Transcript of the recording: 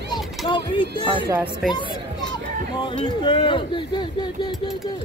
Go, Ethan! Hard drive space. Come on, Ethan!